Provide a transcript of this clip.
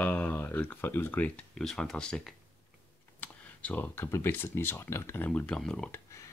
It was great. It was fantastic. So a couple of bits that need sorting out, and then we'll be on the road.